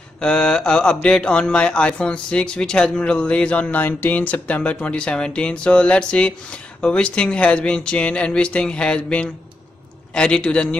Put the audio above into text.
Update on my iPhone 6, which has been released on 19 September 2017. So let's see which thing has been changed and which thing has been added to the new.